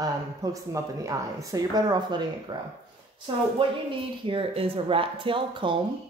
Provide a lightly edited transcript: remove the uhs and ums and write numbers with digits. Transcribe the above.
pokes them up in the eye. So you're better off letting it grow. So what you need here is a rat tail comb.